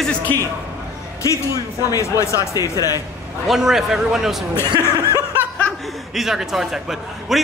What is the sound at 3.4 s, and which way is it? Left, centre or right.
A man's voice, centre.